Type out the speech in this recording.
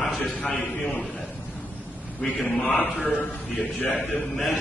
Not just how you feeling today. We can monitor the objective measures.